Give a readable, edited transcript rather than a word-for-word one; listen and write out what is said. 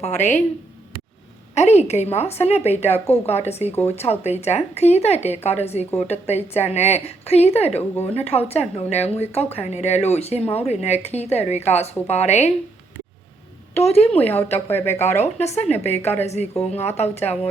ပါတယ်။အဲ့ဒီဂိတ်မှာ12ပေတက်ကုတ်ကားတစ်စီးကို6သိန်းကျပ်ခရီးသည်တင်ကားတစ်စီးကို1သိန်းကျပ်နဲ့ခရီးသည်တဦးကို2000ကျပ်နှုန်းနဲ့ငွေကောက်ခံနေတယ်လို့ယာဉ်မောင်းတွေနဲ့ခရီးသည်တွေကဆိုပါတယ်။တောကြီးမြွေဟောက်တပ်ဖွဲ့ဘက်ကတော့22ပေကားတစ်စီးကို50000ကျပ်ဝန်း